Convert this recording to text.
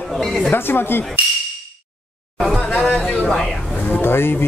だし巻き。大瓶。